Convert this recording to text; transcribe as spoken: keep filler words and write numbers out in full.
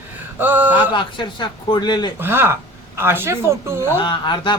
अ, साप अक्षरशः खोडलेले. हा, असे फोटो. हा, अर्धा.